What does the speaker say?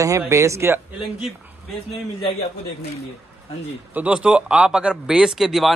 हैं बेस के एलंगी बेस में भी मिल जाएगी आपको देखने के लिए। हाँ जी। तो दोस्तों आप अगर बेस के दीवाने।